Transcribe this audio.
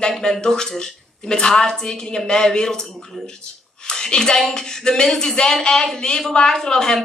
Dank mijn dochter, die met haar tekeningen mijn wereld inkleurt. Ik dank de mens die zijn eigen leven waagt terwijl hij een